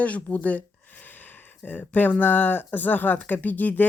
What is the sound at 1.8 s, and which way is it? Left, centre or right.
Speech, left.